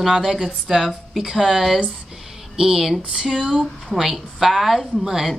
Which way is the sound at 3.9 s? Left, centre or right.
Centre.